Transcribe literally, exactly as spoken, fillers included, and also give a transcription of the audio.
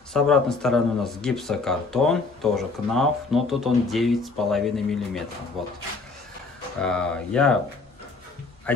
С обратной стороны у нас гипсокартон, тоже Кнауф, но тут он девять с половиной миллиметров. Вот. Я